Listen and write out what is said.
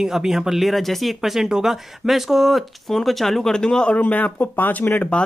अभी यहाँ पर ले रहा है, जैसे ही 1% होगा मैं इसको फ़ोन को चालू कर दूंगा और मैं आपको 5 मिनट बाद।